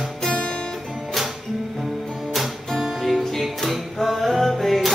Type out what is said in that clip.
ยิ่งคิดยิ่งเพ้อไป